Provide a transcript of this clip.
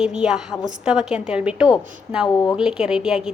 ದೇವಿಯ ಉತ್ಸವಕ್ಕೆ ಅಂತ ಹೇಳ್ಬಿಟ್ಟು ನಾವು ಹೋಗ್ಲಿಕ್ಕೆ ರೆಡಿಯಾಗಿ.